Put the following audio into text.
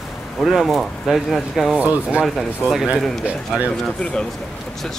俺らも大事な時間をおまわりさんに捧げてるんで。ありがとうございます。来るからどうですか。